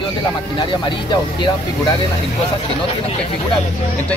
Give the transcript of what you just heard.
De la maquinaria amarilla o quieran figurar en cosas que no tienen que figurar. Entonces,